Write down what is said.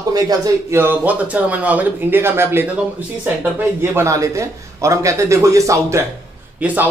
आपको मेरे ख्याल से बहुत अच्छा समझ में आएगा। जब इंडिया का मैप लेते हैं तो हम उसी सेंटर पे ये बना लेते हैं और हम कहते हैं देखो ये साउथ है, ये साउथ।